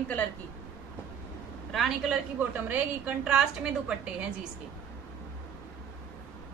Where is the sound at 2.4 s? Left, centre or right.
Centre.